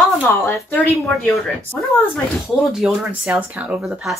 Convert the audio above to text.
All in all, I have 30 more deodorants. I wonder what was my total deodorant sales count over the past